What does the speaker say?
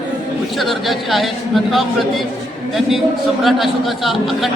उच्च दर्जाचे आहेत आणि अप्रतिम. त्यांनी सम्राट अशोकाचा अखंड.